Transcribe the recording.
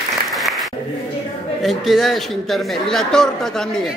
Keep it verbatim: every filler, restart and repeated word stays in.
Entidades intermedias. Y la torta también.